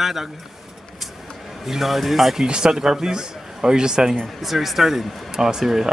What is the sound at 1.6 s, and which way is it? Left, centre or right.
Speech, centre.